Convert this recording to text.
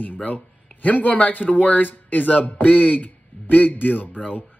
Bro. Him going back to the Warriors is a big, big deal, bro.